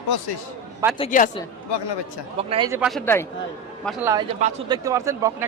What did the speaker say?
25। বাচ্চা কি আছে? বকনা বাচ্চা। বকনা, এই যে পাশের ডাই। মাশাআল্লাহ, এই যে বাছুর দেখতে পাচ্ছেন, বকনা।